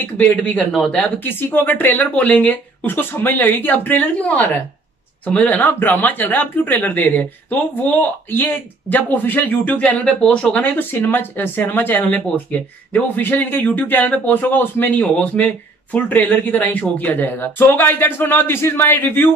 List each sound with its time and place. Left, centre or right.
0.0 s speech: left
1.2 s speech: left; by 10.6 s centre
10.6 s speech: left